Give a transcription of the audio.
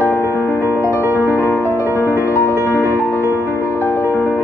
(no speech)